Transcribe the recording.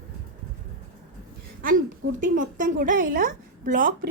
And kurti మొత్తం కూడా ఇలా బ్లాక్.